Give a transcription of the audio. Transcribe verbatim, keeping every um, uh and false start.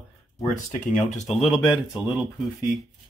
Where it's sticking out just a little bit, it's a little poofy.